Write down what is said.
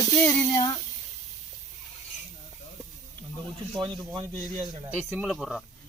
அந்த குச்சி போஞ்சிட்டு போஞ்சிட்டு எரியாதுல. ஏய், சிம்மில் போடுறான்.